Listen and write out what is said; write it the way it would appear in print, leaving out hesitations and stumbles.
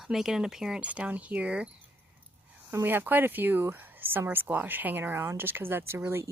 Making an appearance down here. And we have quite a few summer squash hanging around just because that's a really